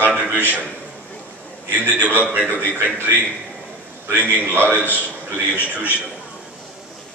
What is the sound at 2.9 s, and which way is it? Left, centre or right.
Speech, right.